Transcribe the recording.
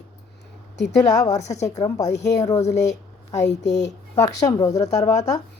తిథుల వరుస చక్రం 15 రోజులే అయితే పక్షం రోజుల తర్వాత.